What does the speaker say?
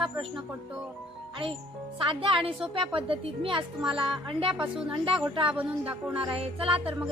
प्रश्न पडतो आणि साध्या आणि सोप्या पद्धतीत मी आज तुम्हाला अंड्यापासून अंडा घोटाळा बनवून दाखवणार आहे. चला तर मग.